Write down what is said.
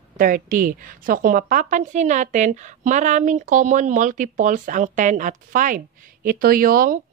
30. So, kung mapapansin natin, maraming common multiples ang 10 at 5. Ito yung